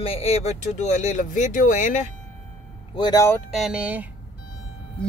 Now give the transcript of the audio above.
I'm able to do a little video in without any.